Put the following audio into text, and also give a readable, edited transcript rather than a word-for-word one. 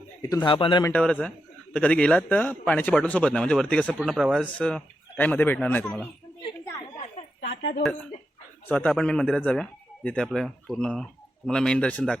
इथून 10-15 मिनिटावरच आहे. तर कधी गेलात तर पाण्याची बॉटल सोबत नाही, म्हणजे वरती कसं पूर्ण प्रवास काही मध्ये भेटणार नाही तुम्हाला. सो आता आपण मेन मंदिरात जाऊया, जिथे आपलं पूर्ण तुम्हाला मेन दर्शन दाखव.